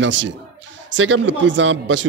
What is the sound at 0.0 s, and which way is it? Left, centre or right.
A man's voice, right.